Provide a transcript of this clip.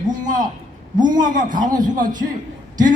무궁화가 가로수같이 되는.